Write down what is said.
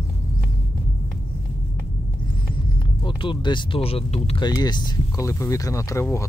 Отут десь теж дудка є, коли повітряна тривога.